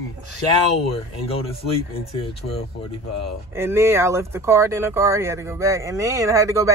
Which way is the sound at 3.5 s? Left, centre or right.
Centre.